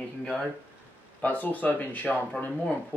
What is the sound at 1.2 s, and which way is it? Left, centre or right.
Speech, left.